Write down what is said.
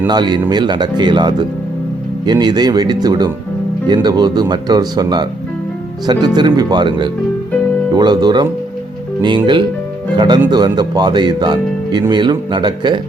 என்னால் இனிமேல் நடக்க இயலாது, என் இதயம் வெடித்துவிடும் என்றபோது மற்றவர் சொன்னார், சற்று திரும்பி பாருங்கள், இவ்வளவு தூரம் நீங்கள் கடந்து வந்த பாதை தான், இனிமேலும் நடக்க